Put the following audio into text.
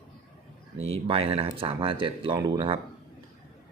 นี้ใบให้นะครับ357ลองดูนะครับ